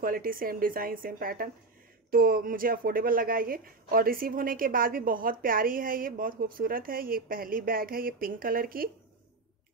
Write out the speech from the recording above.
Quality, same design, same pattern, तो मुझे affordable लगा ये। और रिसीव होने के बाद भी बहुत प्यारी है ये, बहुत खूबसूरत है। ये पहली बैग है, ये पिंक कलर की।